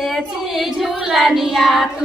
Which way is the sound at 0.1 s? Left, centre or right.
Centre.